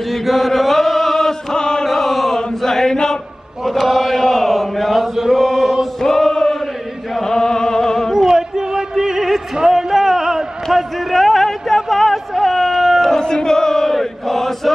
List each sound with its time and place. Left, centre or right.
0.1 s chant: centre
1.5 s chant: left
1.9 s chant: centre
2.6 s chant: centre
3.8 s chant: centre
6.0 s chant: centre
7.2 s music: centre
8.1 s music: centre
8.4 s a sound: centre
13.2 s chant: left
13.9 s chant: centre